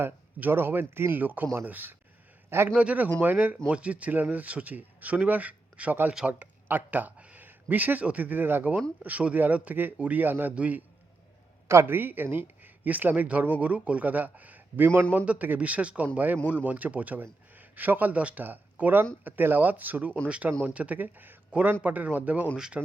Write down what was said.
জড়ো হবেন 3 লক্ষ মানুষ। এক নজরে হুমায়ুনের মসজিদ শিলান্যাসের সূচি। শনিবার সকাল 8টা বিশেষ অতিথিদের আগমন। সৌদি আরব থেকে উড়িয়ে আনা দুই কাডরি এনি ইসলামিক ধর্মগুরু কলকাতা বিমানবন্দর থেকে বিশেষ কনভয়ে মূল মঞ্চে পৌঁছাবেন। সকাল 10টা কোরআন তেলাওয়াত শুরু। অনুষ্ঠান মঞ্চ থেকে কোরআন পাঠের মাধ্যমে অনুষ্ঠান।